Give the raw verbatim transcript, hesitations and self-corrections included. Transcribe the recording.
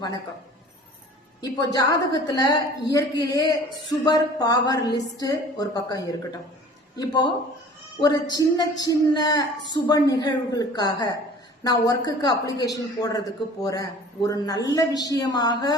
வணக்கம். இப்போ ஜாதகத்துல இயற்கையிலே சுபர் பாவர் லிஸ்ட் ஒரு பக்கம் இருக்கட்டும். இப்போ ஒரு சின்ன சின்ன சுப நிகழ்வுகளுக்காக நான் ஒர்க்குக்கு அப்ளிகேஷன் போடுறதுக்கு போறேன், ஒரு நல்ல விஷயமாக.